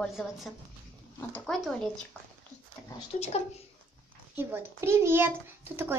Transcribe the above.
Пользоваться. Вот такой туалетик. Тут такая штучка. И вот, привет! Тут такой.